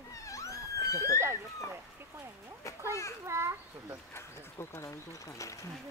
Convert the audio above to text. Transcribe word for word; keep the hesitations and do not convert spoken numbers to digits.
ちっちゃいよ、これ。結構やんよ。こんにちは。ここから動かない。